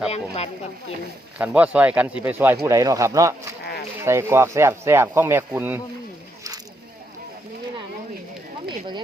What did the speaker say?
ครับผม แบ่งปันกันกิน คันบ่ซอยกันสิไปซอยผู้ใดเนาะครับเนาะ ค่ะ ใส่กรอกแซ่บแซ่บของแม่กุล มีนะบ่มีบ่